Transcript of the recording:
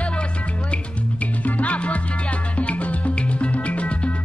(no speech)